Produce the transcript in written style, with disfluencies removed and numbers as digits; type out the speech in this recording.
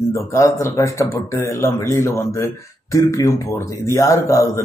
இந்த காலத்தில் கஷ்டப்பட்டு எல்லாம் வெளியில் வந்து திருப்பியும் போகிறது, இது யாருக்கு ஆகுது?